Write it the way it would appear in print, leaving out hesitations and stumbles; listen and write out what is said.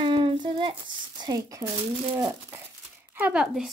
And let's take a look. How about this?